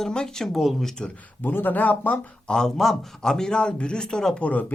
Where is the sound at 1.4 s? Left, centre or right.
Left.